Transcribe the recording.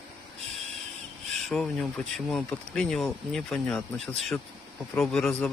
Что в нем, почему он подклинивал, непонятно. Сейчас еще попробую разобрать.